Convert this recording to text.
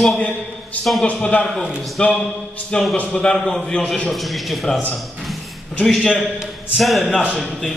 Człowiek, z tą gospodarką jest dom, z tą gospodarką wiąże się oczywiście praca. Oczywiście celem naszej tutaj